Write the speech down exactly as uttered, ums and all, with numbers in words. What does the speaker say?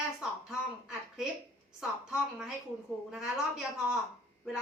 สอบท่องอัดคลิป สอบท่องมาให้คุณครูนะคะ รอบเดียวพอเวลา